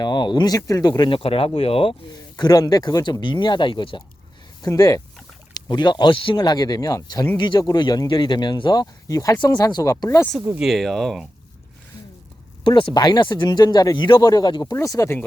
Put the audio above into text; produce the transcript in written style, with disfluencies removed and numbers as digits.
음식들도 그런 역할을 하고요. 그런데 그건 좀 미미하다 이거죠. 근데 우리가 어싱을 하게 되면 전기적으로 연결이 되면서 이 활성산소가 플러스 극이에요. 플러스 마이너스 음전자를 잃어버려 가지고 플러스가 된